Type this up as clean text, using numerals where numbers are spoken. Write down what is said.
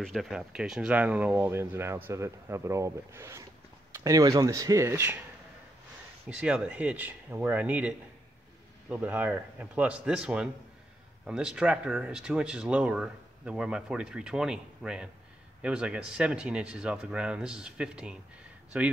There's different applications. I don't know all the ins and outs of it all, but anyways, on this hitch, you see how the hitch and where I need it a little bit higher. And plus this one on this tractor is 2 inches lower than where my 4320 ran. It was like a 17 inches off the ground, and this is 15. So even